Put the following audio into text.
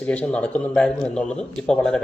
നടക്കുന്നുണ്ടായിരുന്നു എന്നുള്ളത് ഇപ്പോൾ വളരെ.